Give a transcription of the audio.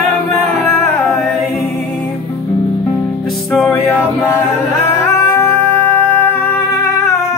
Of my life, the story of my life.